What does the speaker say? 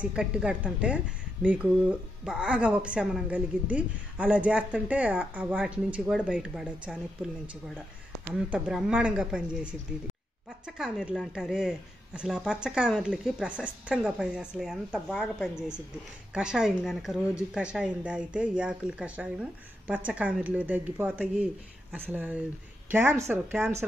కట్టు కడుతుంటే మీకు బాగా ఉపశమనం కలిగిద్ది. అలా చేస్తుంటే వాటి నుంచి కూడా బయటపడవచ్చు, ఆ నొప్పుల నుంచి కూడా. అంత బ్రహ్మాండంగా పనిచేసిద్ది ఇది. పచ్చకామెర్లు అంటారే, అసలు ఆ పచ్చకామెర్లకి ప్రశస్తంగా అసలు ఎంత బాగా పనిచేసిద్ది కషాయం కనుక. రోజు కషాయం తాగితే ఈ ఆకులు కషాయం పచ్చకామెర్లు తగ్గిపోతాయి. అసలు క్యాన్సర్.